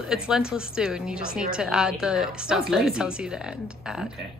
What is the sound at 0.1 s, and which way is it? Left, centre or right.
A woman's voice, centre.